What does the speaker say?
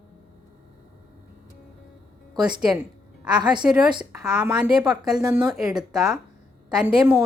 Question: അഹശ്വേരോശ് ഹാമാന്റെ പക്കൽ നിന്നു എടുത്ത തന്റെ.